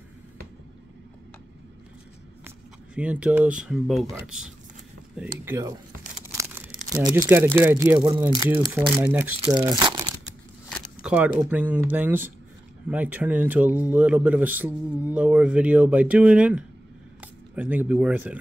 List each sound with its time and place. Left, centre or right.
2.4 s speech: centre
6.3 s a sound: centre
7.1 s speech: centre
11.0 s speech: centre